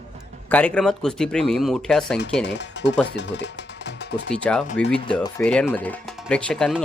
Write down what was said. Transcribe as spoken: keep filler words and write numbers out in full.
कार्यक्रमात कुस्तीप्रेमी मोठ्या संख्येने उपस्थित होते. कुस्तीच्या विविध फेऱ्यांमध्ये प्रेक्षकांनी.